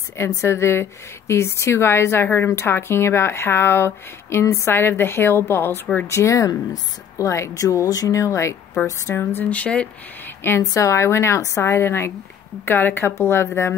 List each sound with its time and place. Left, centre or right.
0.2 s speech: left; by 9.8 s centre
10.2 s speech: left
10.6 s speech: left